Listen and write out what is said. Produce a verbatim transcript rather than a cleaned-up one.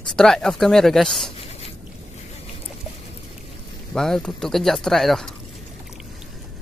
Strike off camera, guys. Baru tutup kejap strike dah.